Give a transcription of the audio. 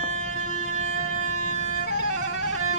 (no speech)